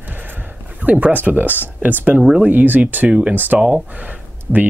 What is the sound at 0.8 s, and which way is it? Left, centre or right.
Speech, right.